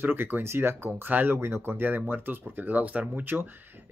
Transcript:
Espero que coincida con Halloween o con Día de Muertos porque les va a gustar mucho.